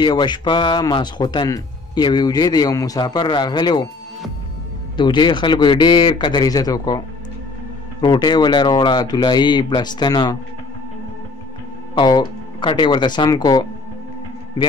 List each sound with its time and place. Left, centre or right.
0.0 s speech: centre
4.9 s speech: centre
8.0 s speech: centre
11.9 s speech: centre